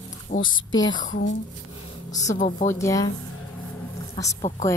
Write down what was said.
Úspěchu, svobodě a spokojenosti.